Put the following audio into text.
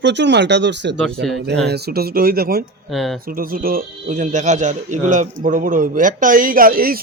প্রচুর মালটা ধরছে তো এখানের মধ্যে। ধরছে, হ্যাঁ। ছোট ছোট ওই দেখুন, ছোট ছোট ওই যে দেখা যায়, এগুলা বড় বড় হইব। একটা এই।